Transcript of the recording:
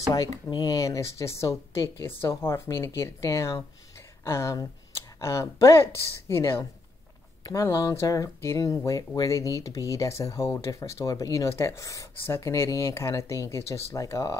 Like, man, it's just so thick. It's so hard for me to get it down. But, you know, my lungs are getting where they need to be. That's a whole different story. But, you know, it's that sucking it in kind of thing. It's just like, oh,